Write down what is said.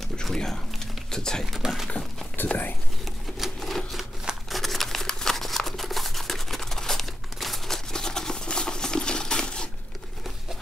Which we have to take back today.